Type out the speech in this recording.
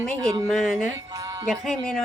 ไม่เห็นมานะ อยากให้แม่น้อย